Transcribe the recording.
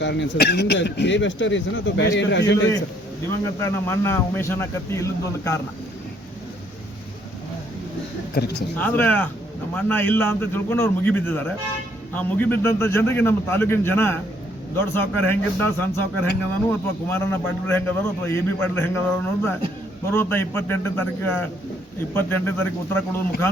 ಕಾರಣ ಏನು ಸರ್? ಮುಂದೆ ಕೆ ಅಷ್ಟೇ ರೀಸನ್ ಅಥವಾ ಬೇರೆ ಏನಾರ ಅಜೆಂಡಾ ಐತೆ ಸರ್? ದಿವಂಗತ ನಮ್ಮ ಅಣ್ಣ ಉಮೇಶನ ಕತ್ತಿ ಇಲ್ಲದೊಂದು ಕಾರಣ. Correct sir. ಆದ್ರೆ ನಮ್ಮ ಅಣ್ಣ ಇಲ್ಲ ಅಂತ ತಿಳ್ಕೊಂಡು ಅವ್ರು ಮುಗಿಬಿದ್ದಿದ್ದಾರೆ. ಆ ಮುಗಿಬಿದ್ದಂಥ ಜನರಿಗೆ ನಮ್ಮ ತಾಲೂಕಿನ ಜನ ದೊಡ್ಡ ಸಾವುಕಾರ ಹೆಂಗಿದ್ದ, ಸಣ್ಣ ಸಾವುಕಾರ ಹೆಂಗದಾನು, ಅಥವಾ ಕುಮಾರಣ್ಣ ಪಾಟೀಲ್ ಹೆಂಗದಾರು, ಅಥವಾ ಎ.ಬಿ. ಪಾಟೀಲ್ ಹೆಂಗದಾರು ಅನ್ನೋದು ಬರುವಂಥ 28ನೇ ತಾರೀಕು ಉತ್ತರ ಕೊಡೋದ್ರ ಮುಖಾಂತರ.